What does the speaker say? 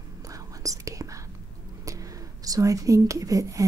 Well, once the game out. So I think if it